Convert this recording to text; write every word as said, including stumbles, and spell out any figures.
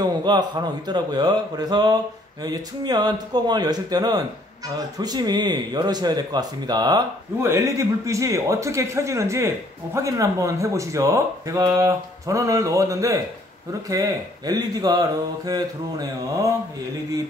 경우가 간혹 있더라고요. 그래서 이제 측면 뚜껑을 여실 때는 조심히 열으셔야 될 것 같습니다. 이거 엘이디 불빛이 어떻게 켜지는지 확인을 한번 해보시죠. 제가 전원을 넣었는데 이렇게 엘이디가 이렇게 들어오네요. 이 엘이디.